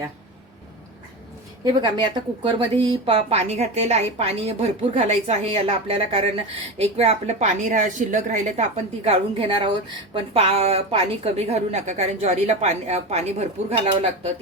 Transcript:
हे बघा, मी आता कुकरमध्येही पाणी घातलेलं आहे. पाणी भरपूर घालायचं आहे याला आपल्याला, कारण एक वेळ आपलं पाणी शिल्लक राहिलं तर आपण ती गाळून घेणार आहोत. पण पाणी कमी घालू नका, कारण ज्वारीला पाणी भरपूर घालावं लागतं.